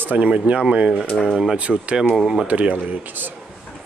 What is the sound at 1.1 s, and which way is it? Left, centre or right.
Speech, centre.